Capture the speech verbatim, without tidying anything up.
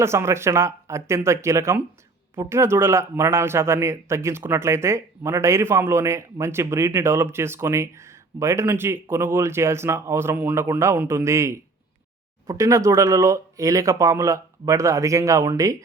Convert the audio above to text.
సంరక్షణ అత్యంత కీలకం. పుట్టిన దూడల మరణాల శాతాన్ని తగ్గించుకున్నట్లయితే మన డైరీ ఫామ్లోనే మంచి బ్రీడ్ని డెవలప్ చేసుకొని బయట నుంచి కొనుగోలు చేయాల్సిన అవసరం ఉండకుండా ఉంటుంది. పుట్టిన దూడలలో ఏలిక పాముల బెడద అధికంగా ఉండి.